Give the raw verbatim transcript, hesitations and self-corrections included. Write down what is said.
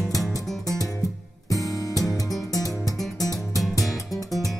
(no speech)